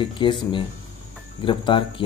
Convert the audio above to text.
Case में गिरफ्तार किया।